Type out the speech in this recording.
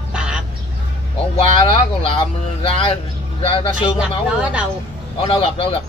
Tạp. Con qua đó con làm ra xương ra máu. Đó đâu. Con đâu gặp.